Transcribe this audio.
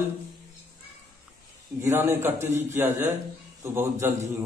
गिराने का तेजी किया जाए तो बहुत जल्द ही।